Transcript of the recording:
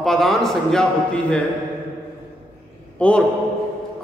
अपादान संज्ञा होती है और।